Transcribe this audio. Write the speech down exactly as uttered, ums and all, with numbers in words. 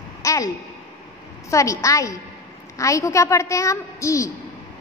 L, sorry I, आई को क्या पढ़ते हैं हम? ई।